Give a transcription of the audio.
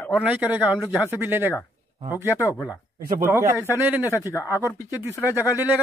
और नहीं करेगा, हम लोग यहाँ से भी ले लेगा। हाँ। हो गया तो बोला। ऐसे बोलते तो हो गया, ऐसा नहीं लेने से ठीक है, अगर पीछे दूसरा जगह ले लेगा।